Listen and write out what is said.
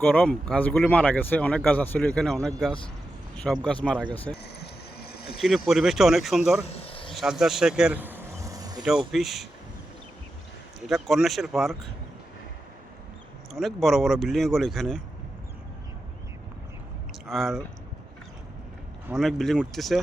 গরম, গাছগুলি মারা গেছে, অনেক গাছ আছিল এখানে, অনেক গাছ, সব গাছ মারা গেছে। অ্যাকচুয়ালি পরিবেশটা অনেক সুন্দর। সাজ্জাদ শেখের এটা অফিস, এটা কর্নেশের পার্ক। অনেক বড় বড় বিল্ডিংগুলো এখানে, আর অনেক বিল্ডিং উঠতেছে।